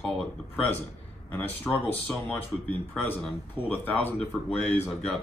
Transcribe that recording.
Call it the present. And I struggle so much with being present. I'm pulled a thousand different ways. I've got